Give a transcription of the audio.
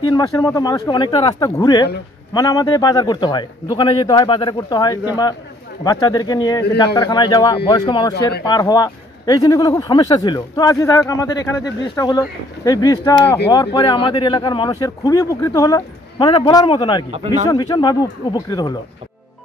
3 মাসের মতো মানুষকে অনেকটা রাস্তা ঘুরে মানে আমাদের বাজার করতে হয়, দোকানে যেতে হয়, বাজারে করতে হয়, কিংবা বাচ্চাদেরকে নিয়ে ডাক্তারখানায় যাওয়া, বয়স্ক মানুষের পার হওয়া, এই জিনিসগুলো খুব সমস্যা ছিল। তো আজকে যাই হোক, আমাদের এখানে যে ব্রিজটা হলো, এই ব্রিজটা হওয়ার পরে আমাদের এলাকার মানুষের খুবই উপকৃত হলো, মানে এটা বলার মতো না আর কি, ভীষণ ভীষণভাবে উপকৃত হলো।